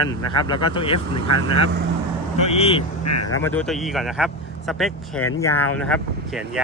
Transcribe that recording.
นะครับ แล้วก็ตัว F 1คันนะครับ ตัว E เรามาดูตัว E ก่อนนะครับ สเปคแขนยาวนะครับ แขนยาว